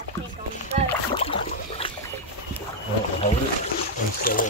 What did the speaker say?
Well, hold it and stay.